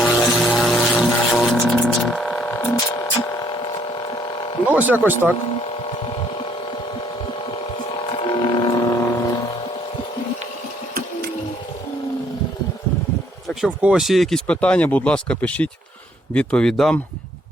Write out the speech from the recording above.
Ну, ось якось так. Якщо в когось є якісь питання, будь ласка, пишіть, відповідь дам.